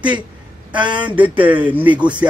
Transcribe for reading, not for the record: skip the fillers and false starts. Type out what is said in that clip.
Un de tes négociateurs.